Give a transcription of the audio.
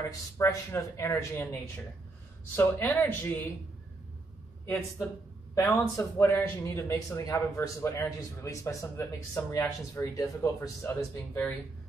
An expression of energy in nature. So energy, it's the balance of what energy you need to make something happen versus what energy is released by something that makes some reactions very difficult versus others being very